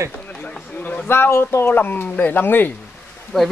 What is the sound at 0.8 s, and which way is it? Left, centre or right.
Speech, left.